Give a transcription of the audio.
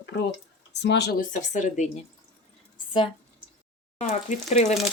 Просмажилося всередині. Все. Так, відкрили ми.